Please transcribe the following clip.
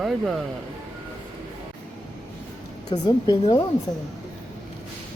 Bay bay. Kızım, peynir alalım mı sana?